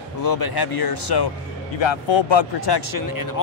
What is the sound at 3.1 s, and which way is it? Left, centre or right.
Speech, left.